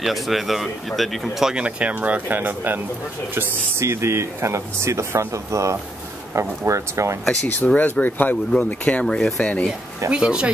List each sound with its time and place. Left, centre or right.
0.0 s speech: centre
1.5 s speech: centre
3.3 s speech: right
7.4 s speech: left
10.1 s speech: centre